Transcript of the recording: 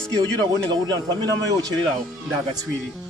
Yochita kuoneka kuti anthu amene amayotchererawo ndi akatswiri.